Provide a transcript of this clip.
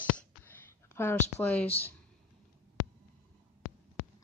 Papyrus plays.